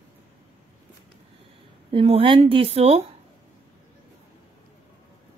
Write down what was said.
المهندس.